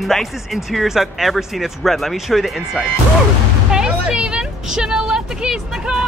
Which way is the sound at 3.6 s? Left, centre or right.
Centre.